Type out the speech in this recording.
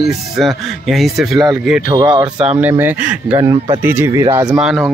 इस यहीं से फिलहाल गेट होगा और सामने में गणपति जी विराजमान होंगे।